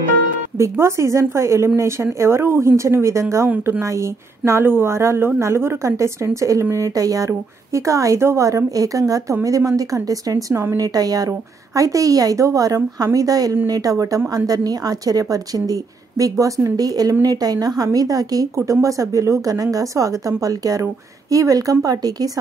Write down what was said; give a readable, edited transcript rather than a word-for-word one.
Bigg Boss season 5 elimination ఎవరూ ఊహించని విధంగా ఉంటున్నాయి. 4 వారాల్లో నలుగురు కంటెస్టెంట్స్ ఎలిమినేట్ అయ్యారు. ఇక ఐదో వారం ఏకంగా 9 మంది కంటెస్టెంట్స్ నామినేట్ అయ్యారు. అయితే ఈ ఐదో వారం హమీదా ఎలిమినేట్ అవ్వటం అందరినీ ఆశ్చర్యపరిచింది. బిగ్ బాస్ నుండి ఎలిమినేట్ అయిన హమీదాకి కుటుంబ సభ్యులు ఘనంగా స్వాగతం పలికారు. ఈ welcome పార్టీకి.